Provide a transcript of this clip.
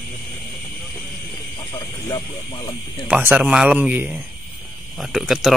Pasar gelap malam. Pasar malam iki. Waduk Ketro.